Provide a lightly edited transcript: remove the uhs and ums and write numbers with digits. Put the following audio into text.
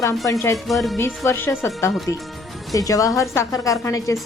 ग्रामपंचायतवर 20 वर्ष सत्ता होती. ते जवाहर साखर कारखान्याचे.